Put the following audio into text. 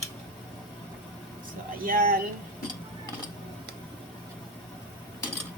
So, ayan.